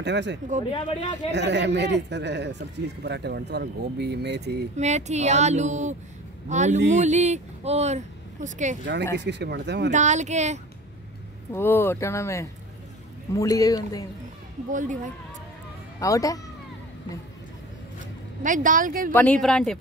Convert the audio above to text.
वैसे। गोभी। बढ़िया बढ़िया। अरे मेरी तरह सब चीज के पराठे बनते हैं, गोभी, मेथी, मेथी, आलू, मूली और उसके जाने किस किस के बनते हैं हमारे। दाल के। वो टना में मूली के भी बनते हैं। बोल दी भाई। आउट है? नहीं। भाई दाल के पनीर परांठे।